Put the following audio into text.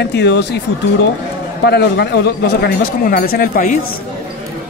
22 y futuro para los organismos comunales en el país?